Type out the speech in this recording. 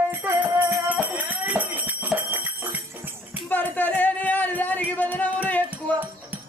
భర్త లేని దానికి బదనములు ఎక్కువ.